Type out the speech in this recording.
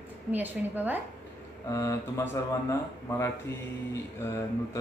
मी अश्विनी पवार. तुम्हा सर्वांना मराठी नूतन.